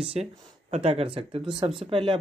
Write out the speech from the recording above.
से पता कर सकते हैं। तो सबसे पहले।